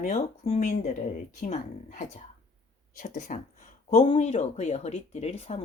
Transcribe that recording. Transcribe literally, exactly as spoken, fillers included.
국민들을 기만하자. 셔츠상 공의로 그의 허리띠를.